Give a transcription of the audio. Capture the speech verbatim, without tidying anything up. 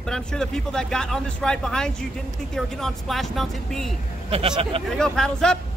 But I'm sure the people that got on this ride behind you didn't think they were getting on Splash Mountain B. Here we go, paddles up.